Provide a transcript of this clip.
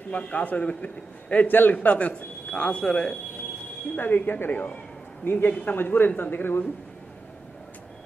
कहाँ सो रहे? ए चल उठाते हैं, कहाँ सो रहे? नींद आ गई, क्या करेगा वो? नींद क्या, कितना मजबूर है इंसान, देख रहे वो भी।